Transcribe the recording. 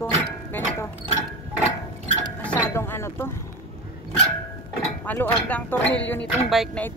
Ganito. Masyadong ano to. Maluwag na ang tornilyo nitong bike na ito.